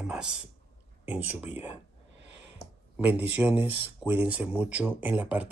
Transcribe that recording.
Más en su vida. Bendiciones, cuídense mucho. En la parte